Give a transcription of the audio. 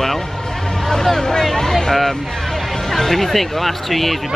Well. If you think the last 2 years we've